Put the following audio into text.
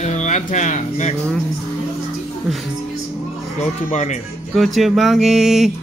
Atlanta, next. Go to Barney. Go to Barney.